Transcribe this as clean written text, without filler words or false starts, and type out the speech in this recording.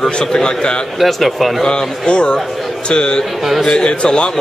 Or something like that. That's no fun. Or it's a lot more.